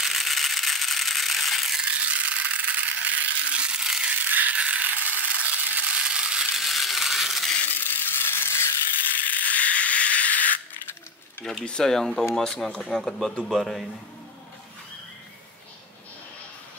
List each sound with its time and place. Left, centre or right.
0.0 s mechanisms: centre
1.9 s mechanisms: right
4.1 s rattle: right
4.6 s a sound: right
5.9 s mechanisms: centre
6.6 s a sound: centre
7.6 s ratchet: left
9.2 s a sound: left
11.6 s a man's voice: centre